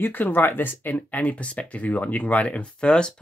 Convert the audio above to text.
You can write this in any perspective you want. You can write it in first